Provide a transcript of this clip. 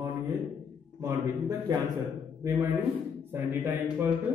Mod A mod B, the cancel, remaining sin theta equal to.